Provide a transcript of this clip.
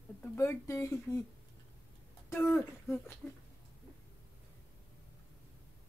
Happy birthday.